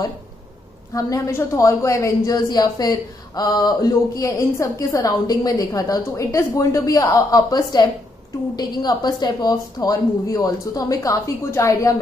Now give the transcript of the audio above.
हमने हमेशा थॉर को एवेंजर्स या फिर लोकी इन सब के सराउंडिंग में देखा था, तो it is going to be upper step to taking upper step of Thor movie also. तो हमें काफी कुछ आइडिया।